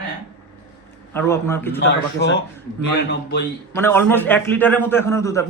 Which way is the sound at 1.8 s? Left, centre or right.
Left.